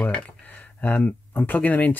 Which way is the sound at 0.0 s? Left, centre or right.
Left.